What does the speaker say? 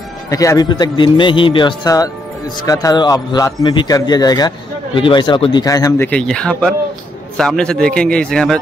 देखिए अभी तक दिन में ही व्यवस्था इसका था, तो अब रात में भी कर दिया जाएगा, क्योंकि भाई साहब आपको दिखाएं हम। देखिए यहाँ पर सामने से देखेंगे इस जगह पर।